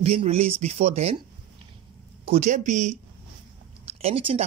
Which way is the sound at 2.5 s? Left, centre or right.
Right.